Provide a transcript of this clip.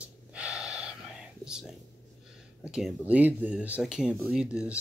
Man, this ain't. I can't believe this. I can't believe this.